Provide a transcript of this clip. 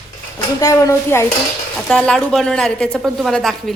अजून काय बनवती आई तू? आता लाडू बनवणार आहे, त्याचं पण तुम्हाला दाखवील.